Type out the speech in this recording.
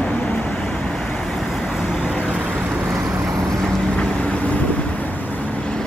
(no speech)